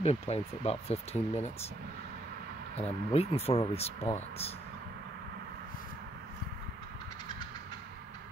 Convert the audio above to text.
I've been playing for about 15 minutes, and I'm waiting for a response.